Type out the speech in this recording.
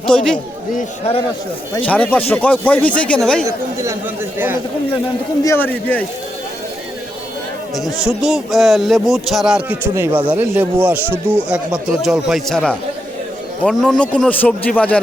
তৈরি 550। কয় পিস কেন ভাই? দেখেন শুধু লেবু ছাড়া আর কিছু নেই বাজারে, লেবু আর শুধু একমাত্র জলপাই ছাড়া অন্য অন্য কোনো সবজি বাজারে।